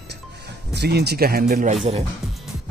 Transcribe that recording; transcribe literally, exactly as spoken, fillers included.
Three इंची का handle riser है।